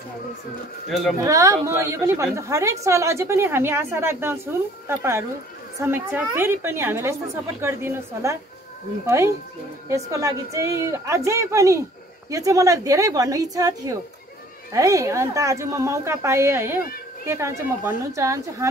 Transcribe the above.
र म यो पनि भन्छु, हरेक साल अझै पनि हामी आशा राख्दछौँ तपाईँहरू समक्ष फेरि पनि हामीलाई यस्तो सपोर्ट गरिदिनुहोस् होला है। यसको लागि चाहिँ अझै पनि यो चाहिँ मलाई धेरै भन्नु इच्छा थियो है, अन्त आज म मौका पाएँ है, त्यही कारण चाहिँ म भन्नु चाहन्छु।